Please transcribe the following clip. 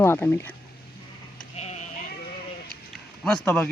आता मी. मस्त बघ.